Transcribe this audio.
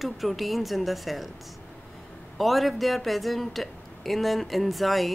To proteins in the cells, or if they are present in an enzyme.